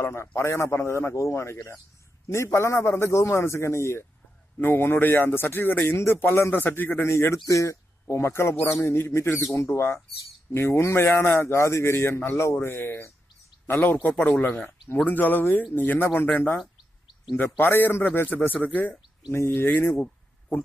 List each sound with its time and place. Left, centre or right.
0.0 s a man's voice: left
7.4 s a man's voice: left
19.9 s a sound: left